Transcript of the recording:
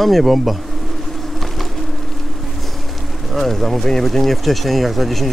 Dla mnie bomba. Ale zamówienie będzie nie wcześniej jak za 10